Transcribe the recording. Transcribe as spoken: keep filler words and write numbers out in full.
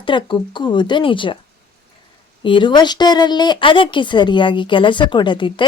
ಕುಗ್ಗುವುದು ನಿಜ. ಇರುವಷ್ಟರಲ್ಲೇ ಅದಕ್ಕೆ ಸರಿಯಾಗಿ ಕೆಲಸ ಕೊಡದಿದ್ದರೆ.